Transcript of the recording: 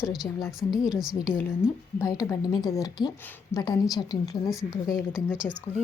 Suruchi vlogs అండి. ఈరోజు వీడియోలోని బయట బండి మీద దొరికి బఠానీ చట్నీ ఇంట్లోనే సింపుల్గా ఏ విధంగా చేసుకోవాలి,